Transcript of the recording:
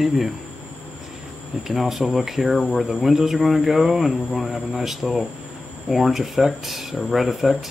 Seaview. You can also look here where the windows are going to go, and we're going to have a nice little orange effect or red effect.